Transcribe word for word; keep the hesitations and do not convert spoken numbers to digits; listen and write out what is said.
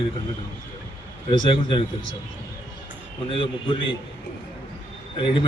కన్నా కనబడుతుంది. వ్యవసాయం గురించి ఆయనకు తెలుసు. మొన్న ఏదో ముగ్గురిని రెడీమేడ్.